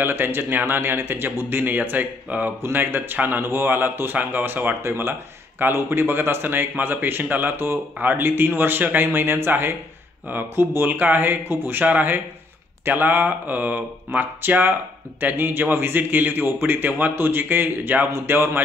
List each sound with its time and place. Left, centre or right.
0.0 s a man's voice: right
10.9 s a man's voice: right
11.8 s a man's voice: right